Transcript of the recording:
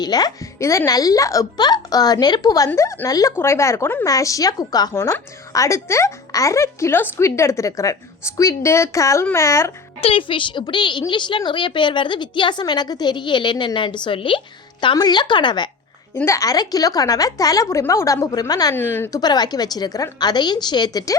இதை நல்லா இப்போ நெருப்பு வந்து நல்ல குறைவாக இருக்கணும், மேஷியாக குக் ஆகணும். அடுத்து 1/2 கிலோ ஸ்குவிட் எடுத்துருக்கிறேன். ஸ்குவிட்டு, கல்மர், ஃபிஷ் இப்படி இங்கிலீஷில் நிறைய பேர் வருது, வித்தியாசம் எனக்கு தெரியல என்னென்னு சொல்லி. தமிழில் கனவை. இந்த 1/2 கிலோ கனவை தலை புரிம்பா உடம்பு புரிம்பா நான் துப்புரவாக்கி வச்சிருக்கிறேன். அதையும் சேர்த்துட்டு.